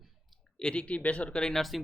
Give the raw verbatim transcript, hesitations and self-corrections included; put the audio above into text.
এটি একটি বেসরকারি নার্সিং।